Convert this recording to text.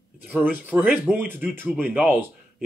For his movie to do $2 billion,